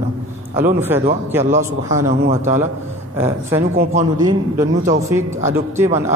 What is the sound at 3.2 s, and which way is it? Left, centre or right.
A man's voice, centre.